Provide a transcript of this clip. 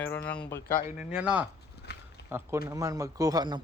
Mayroon ng pagkain ninyo na. Ako naman magkuha ng